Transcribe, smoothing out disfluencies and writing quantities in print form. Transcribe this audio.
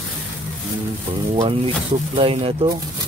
Pang 1 week supply na to.